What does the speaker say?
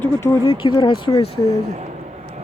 그리고 도저히 기도를 할 수가 있어야지.